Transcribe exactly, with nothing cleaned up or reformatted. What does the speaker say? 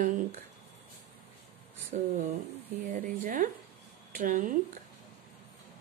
So here is a trunk.